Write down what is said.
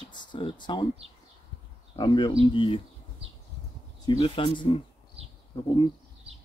Schutzzaun. Haben wir um die Zwiebelpflanzen herum.